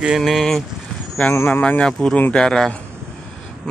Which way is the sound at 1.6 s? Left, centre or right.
Centre.